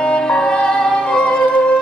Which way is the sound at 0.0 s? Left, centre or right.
Left.